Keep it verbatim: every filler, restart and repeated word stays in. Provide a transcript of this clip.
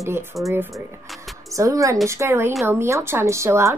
That for real, for real. So we running the straightaway. You know me, I'm trying to show out.